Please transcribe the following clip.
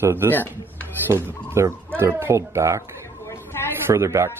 So they're pulled back, further back.